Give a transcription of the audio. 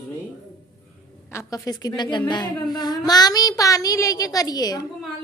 आपका फेस कितना गंदा है। मामी पानी लेके करिए।